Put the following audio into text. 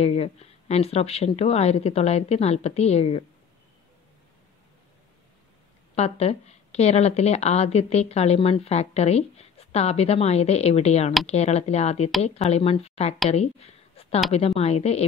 Answer option 2, 1947. 10. കേരളത്തിലെ ആദ്യത്തെ കളിമൺ ഫാക്ടറി സ്ഥാപിതമായത് എവിടെയാണ്? കേരളത്തിലെ ആദ്യത്തെ കളിമൺ ഫാക്ടറി സ്ഥാപിതമായത്